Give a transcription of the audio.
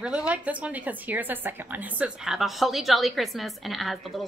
I really like this one because here's a second one. It says, have a holly jolly Christmas, and it has the little